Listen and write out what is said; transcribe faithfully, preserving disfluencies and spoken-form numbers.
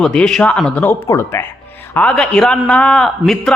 ದೇಶ ಅನ್ನೋದನ್ನು ಒಪ್ಕೊಳ್ಳುತ್ತೆ. ಆಗ ಇರಾನ್ನ ಮಿತ್ರ.